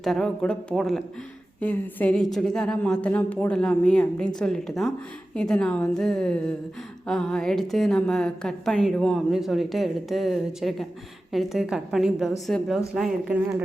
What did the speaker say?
தடவை கூட போடலை. சரி, சுடிதாராக மாற்றினா போடலாமே அப்படின்னு சொல்லிட்டு தான் இதை நான் வந்து எடுத்து நம்ம கட் பண்ணிவிடுவோம் அப்படின்னு சொல்லிட்டு எடுத்து வச்சுருக்கேன். எடுத்து கட் பண்ணி ப்ளவுஸ்லாம் ஏற்கனவே.